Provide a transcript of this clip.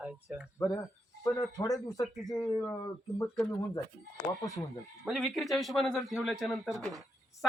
बरं, पण थोड्या दिवसात तिची किंमत कमी होऊन जाते, वापस होऊन जाते. म्हणजे विक्रीच्या हिशोबाने जर ठेवल्याच्या नंतर ते.